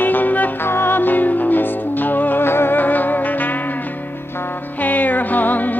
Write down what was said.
The communist word. Hair hung.